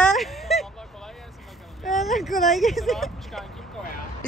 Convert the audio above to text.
Vallahi kolay gelsin bakalım. Vallahi kolay gelsin. Rahatmış kankim o ya.